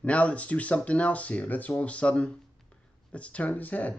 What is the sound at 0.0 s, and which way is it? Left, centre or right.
Speech, left.